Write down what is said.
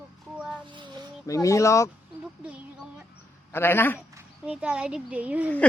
กลัวมันมี ไม่มีหรอก ดุกดืออยู่ตรงนั้น อะไรนะ มีตัวอะไรดึกดืออยู่